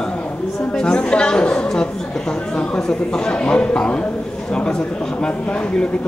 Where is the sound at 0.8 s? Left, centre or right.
Centre.